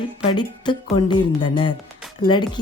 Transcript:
படித்து கொண்டிருந்தனர். லடுக்கி.